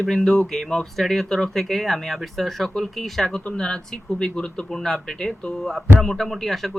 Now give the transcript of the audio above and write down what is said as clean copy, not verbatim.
বৃন্দ, game of স্টাডির তরফ থেকে আমি আবির স্যার সকলকেই স্বাগতম জানাচ্ছি খুবই গুরুত্বপূর্ণ আপডেটে। তো আপনারা মোটামুটি আশা করি।